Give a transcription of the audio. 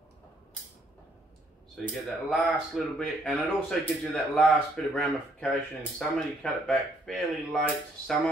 So you get that last little bit, and it also gives you that last bit of ramification in summer. You cut it back fairly late summer.